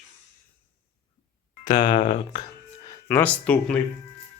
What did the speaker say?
Так, наступний.